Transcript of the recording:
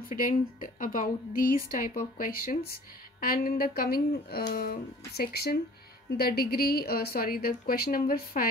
Confident about these type of questions. And in the coming section, the question number 5.